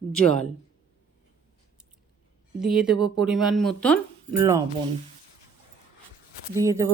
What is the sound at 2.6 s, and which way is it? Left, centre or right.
Speech, centre.